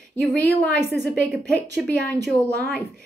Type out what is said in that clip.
You realise there's a bigger picture behind your life.